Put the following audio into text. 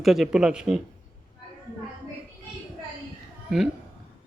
ఇంకా చెప్పు లక్ష్మి.